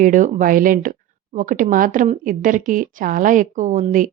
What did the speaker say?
వీడు వైలెంట్. ఒకటి మాత్రం ఇద్దరికీ చాలా ఎక్కువ ఉంది.